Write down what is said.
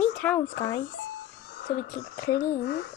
Need towels, guys, so we can clean.